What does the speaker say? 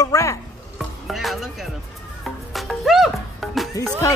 Rat. Yeah, look at him. Woo! He's coming.